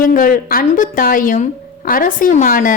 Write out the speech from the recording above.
எங்கள் அன்பு தாயும் அரசியுமான.